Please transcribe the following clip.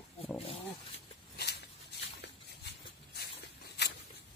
Oh.